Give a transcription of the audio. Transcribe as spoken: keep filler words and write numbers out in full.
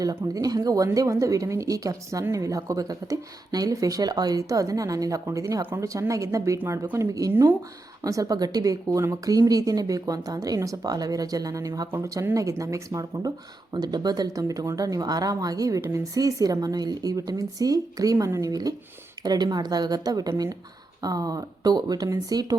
ಹಾಕೊಂಡಿದ್ದೀನಿ. ಹಾಗೆ ಒಂದೇ ಒಂದು ವಿಟಮಿನ್ ಇ ಕ್ಯಾಪ್ಸೂಲನ್ನು ನೀವು ಇಲ್ಲಿ ಹಾಕೋಬೇಕಾಗತ್ತೆ. ನಾನು ಇಲ್ಲಿ ಫೇಶಿಯಲ್ ಆಯಿಲ್ ಇತ್ತು, ಅದನ್ನು ನಾನು ಇಲ್ಲಿ ಹಾಕ್ಕೊಂಡಿದ್ದೀನಿ. ಹಾಕ್ಕೊಂಡು ಚೆನ್ನಾಗಿ ಇದನ್ನ ಬೀಟ್ ಮಾಡಬೇಕು. ನಿಮಗೆ ಇನ್ನೂ ಒಂದು ಸ್ವಲ್ಪ ಗಟ್ಟಿ ಬೇಕು, ನಮ್ಮ ಕ್ರೀಮ್ ರೀತಿಯೇ ಬೇಕು ಅಂತ ಅಂದರೆ ಇನ್ನೂ ಸ್ವಲ್ಪ ಅಲೋವೆರಾ ಜೆಲ್ಲನ್ನು ನೀವು ಹಾಕ್ಕೊಂಡು ಚೆನ್ನಾಗಿ ಇದನ್ನ ಮಿಕ್ಸ್ ಮಾಡಿಕೊಂಡು ಒಂದು ಡಬ್ಬದಲ್ಲಿ ತುಂಬಿಟ್ಕೊಂಡ್ರೆ ನೀವು ಆರಾಮಾಗಿ ವಿಟಮಿನ್ ಸಿ ಸಿರಮನ್ನು ಇಲ್ಲಿ, ಈ ವಿಟಮಿನ್ ಸಿ ಕ್ರೀಮನ್ನು ನೀವು ಇಲ್ಲಿ ರೆಡಿ ಮಾಡಿದಾಗತ್ತೆ. ವಿಟಮಿನ್ ಟೋ ವಿಟಮಿನ್ ಸಿ ಟೋ.